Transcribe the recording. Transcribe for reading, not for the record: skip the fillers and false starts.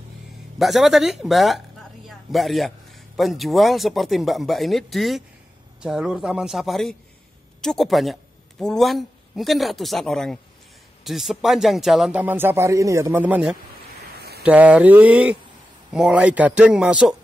Mbak siapa tadi? Mbak Ria. Mbak Ria. Penjual seperti mbak-mbak ini di jalur Taman Safari cukup banyak. Puluhan, mungkin ratusan orang di sepanjang jalan Taman Safari ini ya teman-teman ya. Dari mulai Gading masuk.